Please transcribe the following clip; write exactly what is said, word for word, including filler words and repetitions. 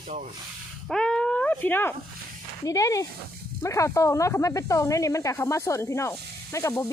ป้าดพี่น้อง นี่เด้นี่ มันเข่าตรงเนาะเขามันเป็นตรงเนี่ยนี่มันกับเขามาสนพี่น้องมันกับโบ